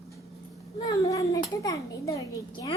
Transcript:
നമ്മൾ എന്നിട്ട് തണ്ടി ഇതൊഴിക്കാം.